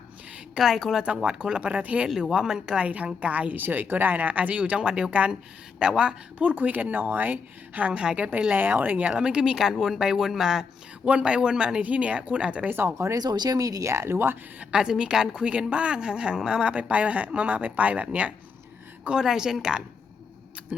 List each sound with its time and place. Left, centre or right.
0.6 s speech: centre
1.0 s speech: right
2.0 s speech: centre
2.3 s speech: centre
2.7 s speech: right
4.8 s speech: centre
6.5 s speech: right
8.5 s speech: right; by 10.7 s centre
11.0 s speech: right
12.6 s speech: right
13.8 s speech: right
14.8 s speech: centre
19.2 s speech: centre